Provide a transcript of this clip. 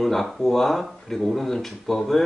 악보와 그리고 오른손 주법을.